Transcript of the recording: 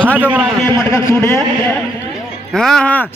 हाँ, तो लेकर आके मटका सूट है। हाँ, हाँ।